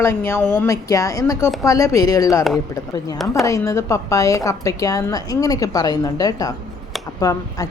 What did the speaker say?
ഓമയ്ക്ക എന്നൊക്കെ പല പേരുകളിൽ അറിയപ്പെടുന്നു. അപ്പം ഞാൻ പറയുന്നത് പപ്പായ, കപ്പയ്ക്ക എന്ന് ഇങ്ങനെയൊക്കെ പറയുന്നുണ്ട് കേട്ടോ. അപ്പം.